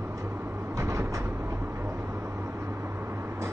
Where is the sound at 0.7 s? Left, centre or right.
Right.